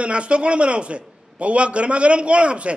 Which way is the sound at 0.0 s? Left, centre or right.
Right.